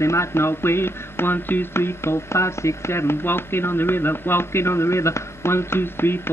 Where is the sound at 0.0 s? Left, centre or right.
Left.